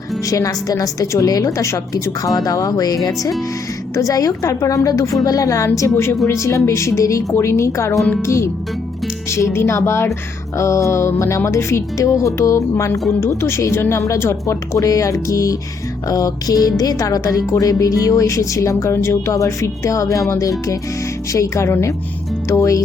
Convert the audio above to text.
সে নাচতে নাচতে চলে এলো, তার সব কিছু খাওয়া দাওয়া হয়ে গেছে। তো যাই হোক, তারপর আমরা দুপুরবেলা লাঞ্চে বসে পড়েছিলাম, বেশি দেরি করিনি, কারণ কি সেই দিন আবার মানে আমাদের ফিরতেও হতো মানকুণ্ডু, তো সেই জন্য আমরা ঝটপট করে আর কি খেয়ে দিয়ে তাড়াতাড়ি করে বেরিয়েও এসেছিলাম, কারণ যেহেতু আবার ফিরতে হবে আমাদেরকে সেই কারণে। তো এই।